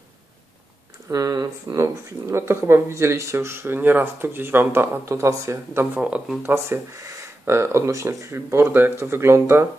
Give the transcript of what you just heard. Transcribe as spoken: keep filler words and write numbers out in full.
No, no to chyba widzieliście już nieraz, tu gdzieś Wam da adnotację, dam Wam adnotację odnośnie Flipboarda, jak to wygląda.